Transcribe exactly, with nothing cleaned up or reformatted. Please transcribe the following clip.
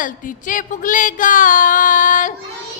तिचे फुगले गाल.